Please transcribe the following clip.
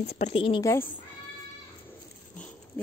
Seperti ini guys.